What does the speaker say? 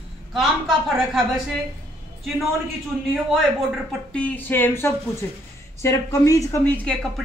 काम का फर्क है बस। चिनोन की चुन्नी है, वो है बॉर्डर पट्टी सेम सब कुछ, सिर्फ कमीज कमीज के कपड़े।